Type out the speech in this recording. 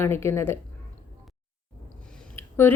കാണിക്കുന്നത്. ഒരു